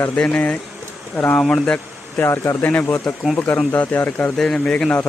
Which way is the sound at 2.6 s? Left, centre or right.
Left.